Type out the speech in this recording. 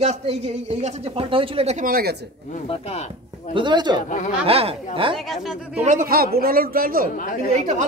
গাছটা, এই যে এই গাছের যে ফলটা হয়েছিল এটাকে মারা গেছে, বুঝতে পেরেছো? হ্যাঁ হ্যাঁ, তোমরা তো খাও বোনালোর ডাল তো, কিন্তু এইটা ভালো।